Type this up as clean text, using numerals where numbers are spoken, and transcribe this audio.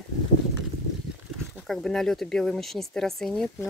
Ну, как бы налета белой мучнистой росы нет, но